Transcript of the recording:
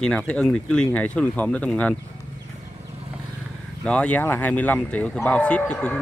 Chị nào thấy ưng thì cứ liên hệ số điện thoại để trong màn hình. Đó, giá là 25 triệu thì bao ship cho cô chú.